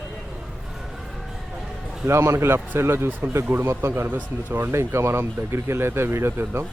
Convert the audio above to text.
ఇలా మనకి లెఫ్ట్ సైడ్లో చూసుకుంటే గుడి మొత్తం కనిపిస్తుంది చూడండి. ఇంకా మనం దగ్గరికి వెళ్ళి అయితే వీడియో తీద్దాం.